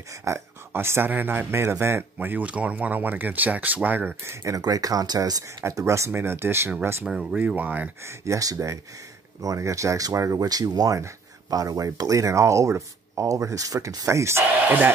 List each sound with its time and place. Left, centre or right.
0.2 s speech: right
2.1 s speech: right
4.2 s speech: right
4.6 s speech: right
5.6 s speech: right
7.1 s speech: centre
7.3 s speech: right
8.0 s speech: right